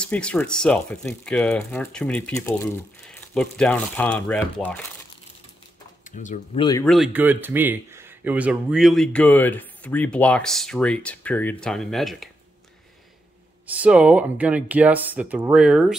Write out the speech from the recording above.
Speaks for itself. I think there aren't too many people who look down upon Raddlock. It was a really, really good, to me, it was a really good 3 block straight period of time in Magic. So I'm going to guess that the rares